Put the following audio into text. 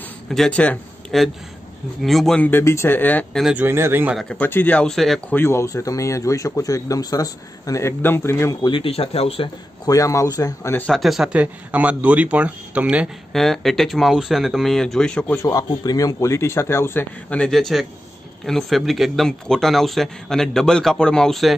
જે છે એ newborn baby છે એ એને જોઈને રહીમાં રાખે. પછી જે આવશે એ ખોયું આવશે. તમે અહીંયા જોઈ શકો છો, એકદમ સરસ અને એકદમ પ્રીમિયમ ક્વોલિટી સાથે આવશે, ખોયામાં આવશે અને સાથે સાથે આમાં દોરી પણ તમને એટેચમાં આવશે. અને તમે અહીંયા જોઈ શકો છો, આખું પ્રીમિયમ ક્વોલિટી સાથે આવશે અને જે છે એનું ફેબ્રિક એકદમ કોટન આવશે અને ડબલ કાપડમાં આવશે.